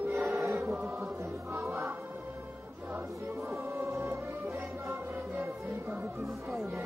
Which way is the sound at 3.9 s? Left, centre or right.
Right.